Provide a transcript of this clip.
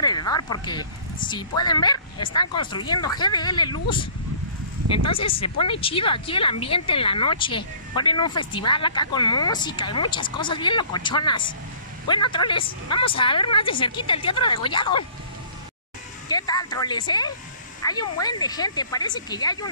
Alrededor, porque si pueden ver, están construyendo GDL Luz. Entonces se pone chido aquí el ambiente en la noche. Ponen un festival acá con música y muchas cosas bien locochonas. Bueno, troles, vamos a ver más de cerquita el Teatro Degollado. ¿Qué tal, troles, eh? Hay un buen de gente, parece que ya hay un